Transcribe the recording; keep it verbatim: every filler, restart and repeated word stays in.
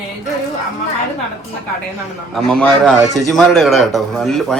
ഇതൊരു അമ്മമാര് നടത്തുന്ന കടയെന്നാണ് നമ്മൾ. അമ്മമാരാ, ചേച്ചിമാരുടെ കട കേട്ടോ. നല്ല.